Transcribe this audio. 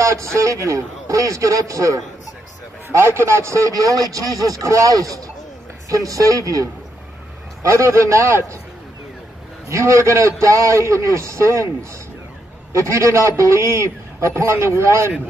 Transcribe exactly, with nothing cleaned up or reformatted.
Not save you. Please get up, sir. I cannot save you. Only Jesus Christ can save you. Other than that, you are going to die in your sins if you do not believe upon the one.